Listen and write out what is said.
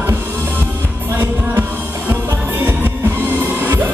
ไปกราบหลวงตา